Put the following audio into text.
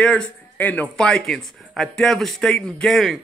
Bears and the Vikings. A devastating game.